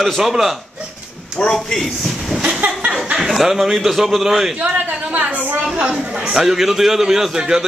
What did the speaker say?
Dale, sopla. World peace. Dale, mamita, sopla otra vez. Jonathan, no más. Ah, yo quiero tirarte, mira, quédate.